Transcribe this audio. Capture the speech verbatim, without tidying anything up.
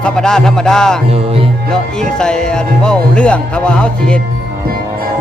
ธรรมดาธรรมดา โดย เนาะอิงใส่อันเว้าเรื่องคำว่าเฮาสิเฮ็ด อ๋อ